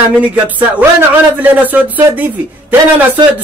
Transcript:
Amini kabisa. Wewe naona vile na sodi sodi hivi. Tena na sodi.